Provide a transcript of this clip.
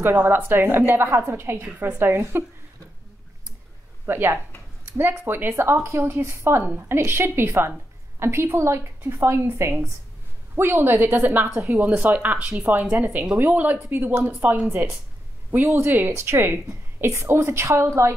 Going on with that stone. I've never had so much hatred for a stone. But yeah, the next point is that archaeology is fun, and it should be fun. And people like to find things. We all know that it doesn't matter who on the site actually finds anything, but we all like to be the one that finds it. We all do, it's true. It's almost a childlike